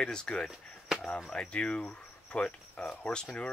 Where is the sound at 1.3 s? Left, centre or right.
Left.